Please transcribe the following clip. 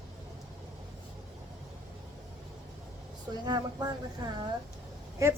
สวยงามมากๆนะคะ